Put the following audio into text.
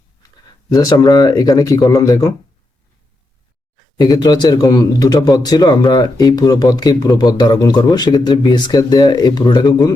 Just আমরা এখানে কি করলাম দেখো, এক্ষেত্রে হচ্ছে এরকম দুটো পদ ছিল, আমরা এই পুরো পদকে এই পুরো পদ দ্বারা গুণ করবো। সেক্ষেত্রে বি স্কয়ার দেয়া এই পুরোটাকে গুণ।